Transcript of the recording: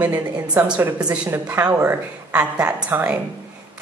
In some sort of position of power at that time.